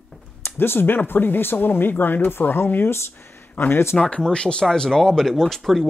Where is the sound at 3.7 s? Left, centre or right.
Left.